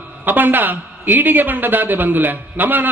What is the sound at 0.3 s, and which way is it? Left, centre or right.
A man's voice, right.